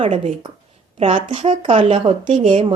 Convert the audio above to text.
ಮಾಡಬೇಕು. ಪ್ರಾತಃ ಕಾಲ ಹೊತ್ತಿಗೆ.